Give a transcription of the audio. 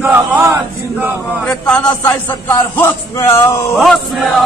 जिंदाबाद, जिंदाबाद। अरे तानाशाही सरकार होश में आओ, होश में आओ।